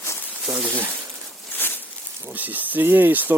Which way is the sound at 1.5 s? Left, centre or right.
Left.